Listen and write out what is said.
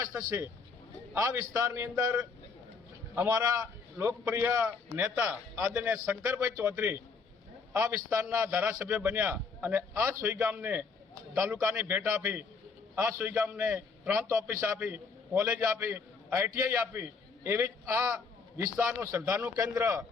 થશે. આ વિસ્તારની અંદર અમારા લોકપ્રિય નેતા આદરણીય શંકરભાઈ ચૌધરી આ વિસ્તારના ધારાસભ્ય બન્યા અને આ સુઈગામને તાલુકાની ભેટ આપી, આ સુઈગામને પ્રાંત ઓફિસ આપી, કોલેજ આપી, આઈટીઆઈ આપી. એવી જ આ વિસ્તારનું શ્રદ્ધાનું કેન્દ્ર.